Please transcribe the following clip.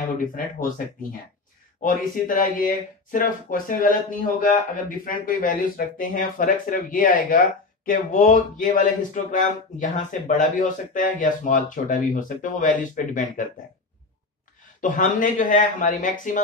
वो डिफरेंट हो सकती हैं। और इसी तरह ये सिर्फ क्वेश्चन गलत नहीं होगा, अगर डिफरेंट कोई वैल्यूज रखते हैं, फर्क सिर्फ ये आएगा कि वो ये वाला हिस्टोग्राम यहां से बड़ा भी हो सकता है या स्मॉल छोटा भी हो सकता है, वो वैल्यूज पे डिपेंड करता है। तो हमने जो है हमारी मैक्सिमम।